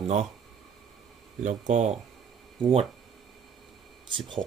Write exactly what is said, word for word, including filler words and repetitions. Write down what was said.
เนาะ แล้วก็ งวด สิบหก